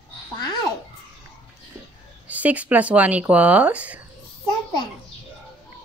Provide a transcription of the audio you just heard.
5. 6 plus 1 equals? 7.